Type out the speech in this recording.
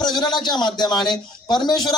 प्रज्वलनाच्या माध्यमाने परमेश्वरा.